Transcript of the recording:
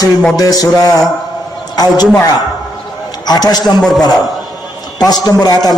মধ্যে সূরা আল জুমআ 28 নম্বর পারা 5 নম্বর আয়াত।